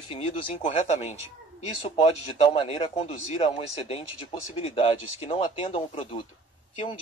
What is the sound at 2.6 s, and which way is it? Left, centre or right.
Speech, left.